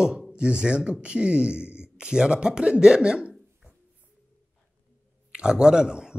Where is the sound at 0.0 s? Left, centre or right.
Centre.